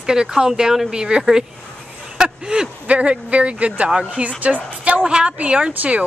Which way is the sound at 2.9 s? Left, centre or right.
Right.